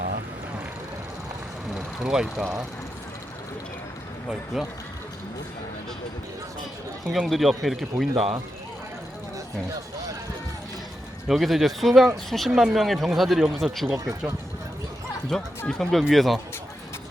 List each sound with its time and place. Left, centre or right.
1.7 s vehicle: centre
4.5 s speech: centre
7.3 s speech: centre
11.3 s speech: centre
15.3 s speech: centre